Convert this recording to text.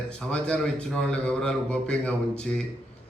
సమాచారం ఇచ్చిన వాళ్ళ వివరాలు గోప్యంగా ఉంచి.